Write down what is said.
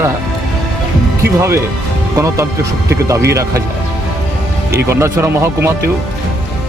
কিভাবে গণতান্ত্রিক শক্তিকে দাবিয়ে রাখা যায়, এই গন্ডাছড়া মহকুমাতেও।